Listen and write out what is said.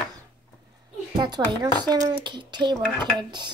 That's why you don't stand on the table, kids.